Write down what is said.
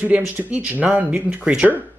2 damage to each non-mutant creature.